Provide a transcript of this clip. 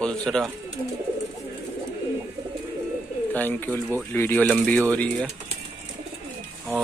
Phulsara. Thank you. Video लंबी हो रही है। और।